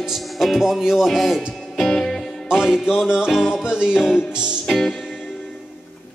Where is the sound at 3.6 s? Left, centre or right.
Centre.